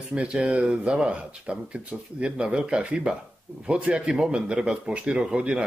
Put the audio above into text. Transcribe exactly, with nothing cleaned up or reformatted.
Nesmiete zaváhať. Tam, keď sa jedna veľká chyba, v hociaký moment, treba po štyroch hodinách.